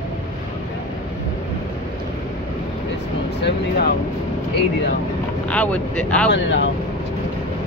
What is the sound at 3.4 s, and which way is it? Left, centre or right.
Speech, left.